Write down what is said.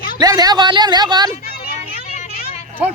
เรียงแถวก่อนเรียงแถวก่อน